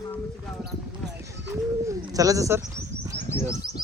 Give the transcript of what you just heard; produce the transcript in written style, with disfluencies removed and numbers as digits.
चलायचं सर.